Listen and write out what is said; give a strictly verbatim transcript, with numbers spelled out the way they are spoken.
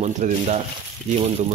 ಮಂತ್ರದಿಂದ ಈ ಒಂದು.